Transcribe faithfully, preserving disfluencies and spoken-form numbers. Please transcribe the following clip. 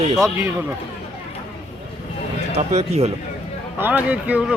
সব জিনিসপত্র। তারপরে কি হলো? আমরা যে কেউ।